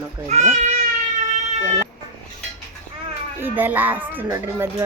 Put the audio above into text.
ಮಕ್ಕಳಿದ್ರು ಎಲ್ಲ. ಇದು ಲಾಸ್ಟ್ ನೋಡ್ರಿ ಮದ್ವೆ.